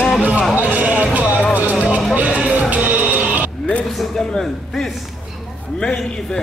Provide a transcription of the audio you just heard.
Ladies and gentlemen, this main event.